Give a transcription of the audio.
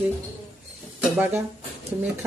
तर बघा तुम्ही.